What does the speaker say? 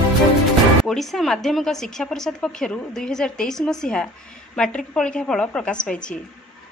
ଓଡ଼ିଶା ମାଧ୍ୟମିକ ଶିକ୍ଷା ପରିଷଦ ପକ୍ଷରୁ 2023 ମସିହା ମାଟ୍ରିକ ପରୀକ୍ଷା ଫଳ ପ୍ରକାଶ ପାଇଛି।